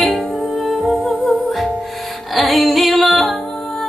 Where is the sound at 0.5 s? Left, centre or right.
Centre.